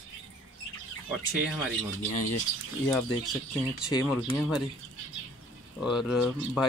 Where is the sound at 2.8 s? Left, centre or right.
Centre.